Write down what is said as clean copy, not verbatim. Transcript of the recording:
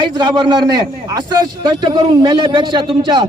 काहीच घाबरणार नाही. असं कष्ट करून मेल्यापेक्षा तुमच्या.